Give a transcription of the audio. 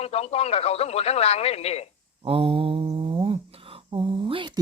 สองกล่องกับเขาทั้งบนทั้งล่างเลยนี่ อ๋อ โอ้ย